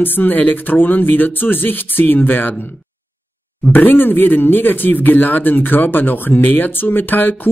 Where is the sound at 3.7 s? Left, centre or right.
Left.